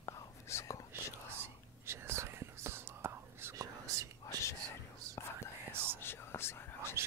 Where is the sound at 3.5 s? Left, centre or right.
Right.